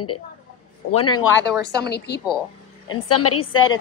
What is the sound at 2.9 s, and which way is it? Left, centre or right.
Speech, left.